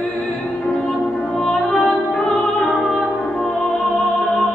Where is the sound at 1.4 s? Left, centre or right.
Left.